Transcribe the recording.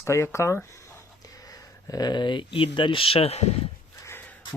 Яка. І далі.